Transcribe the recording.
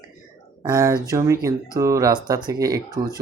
জমি কিন্তু রাস্তা থেকে একটু উঁচু।